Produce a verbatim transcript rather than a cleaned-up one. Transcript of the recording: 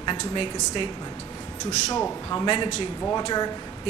And to make a statement, to show how managing water.